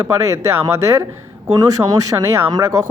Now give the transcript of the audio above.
পারে, এতে আমাদের কোনো সমস্যা নেই। আমরা কখনো।